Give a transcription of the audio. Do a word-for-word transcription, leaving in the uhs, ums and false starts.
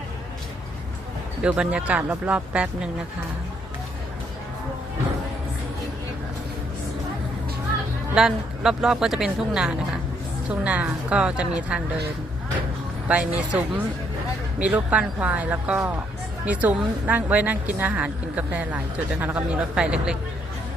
ดูบรรยากาศรอบๆแป๊บหนึ่งนะคะ ด้านรอบๆก็จะเป็นทุ่งนานะคะ ทุ่งนาก็จะมีทางเดิน ไปมีซุ้ม มีรูปปั้นควาย แล้วก็มีซุ้มนั่งไว้นั่งกินอาหารกินกาแฟหลายจุดนะคะ แล้วก็มีรถไฟเล็ก